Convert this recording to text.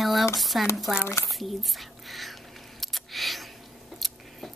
I love sunflower seeds.